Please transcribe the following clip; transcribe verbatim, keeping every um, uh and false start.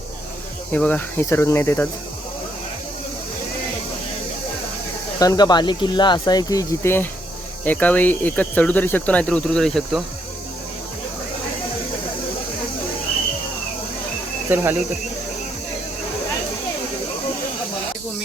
हे बघा, हे सर्व नेत येतात. कारण का बाले किल्ला असा आहे की जिथे एका वेळी एकच चढू तरी शकतो, नाहीतर उतरू तरी शकतो. चल, खाली उतर.